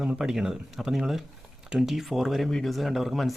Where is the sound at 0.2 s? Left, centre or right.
Centre.